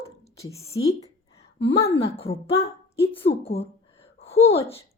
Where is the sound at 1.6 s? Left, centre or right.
Left.